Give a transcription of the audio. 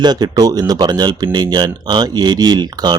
കെട്ടോ എന്ന് പറഞ്ഞാൽ പിന്നെ ഞാൻ ആ ഏരിയയിൽ.